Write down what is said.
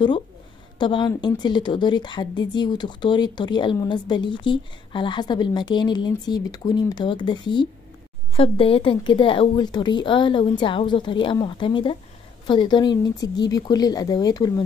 طرق. طبعا انت اللي تقدري تحددي وتختاري الطريقة المناسبة ليكي على حسب المكان اللي انت بتكوني متواجدة فيه. فبداية كده أول طريقة، لو انت عاوزة طريقة معتمدة فتقدري ان انت تجيبي كل الأدوات.